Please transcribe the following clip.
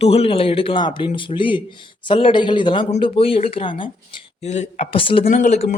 துகள்களை எடுக்கலாம் அப்படின்னு சொல்லி சல்லடைகள் இதெல்லாம் கொண்டு போய் எடுக்கிறாங்க. இது அப்போ சில தினங்களுக்கு.